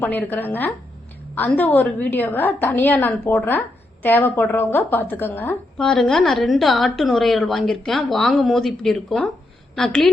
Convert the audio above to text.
பண்ணியிருக்கிறேங்க. அந்த ஒரு வீடியோவை தனியாக நான் போடுறேன், தேவைப்படுறவங்க பார்த்துக்கோங்க. பாருங்கள், நான் 2 ஆட்டு நுரையீரல் வாங்கியிருக்கேன். வாங்கும் போது இப்படி இருக்கும். நான் க்ளீன்